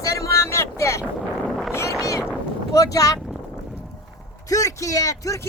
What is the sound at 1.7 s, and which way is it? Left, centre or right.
Boat, left.